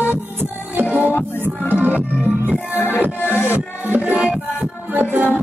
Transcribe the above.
ฉันยังคงจำรักรักรักใครฝากมาจำ